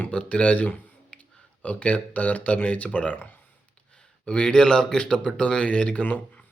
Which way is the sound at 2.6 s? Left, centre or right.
Left.